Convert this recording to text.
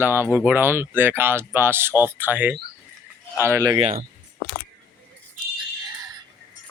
আমার গোডাউন, কাজ বাস সব থাকে। আর হলো গিয়া।